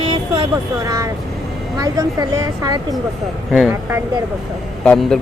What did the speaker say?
6 বছর আর মাইজন ছেলে 3.5 বছর। আর তার 1.5 বছর। তাদের।